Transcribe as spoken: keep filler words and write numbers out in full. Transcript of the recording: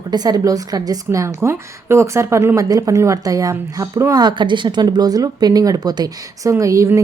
ఒకటేసారి blouse cut చేసుకున్నాను అనుకో, ఒకసారి పనులు మధ్యలో పనులు పడతాయా, అప్పుడు ఆ కట్ చేసినటువంటి బ్లౌజులు పెండింగ్ పడిపోతాయి. సో ఇంకా ఈవినింగ్.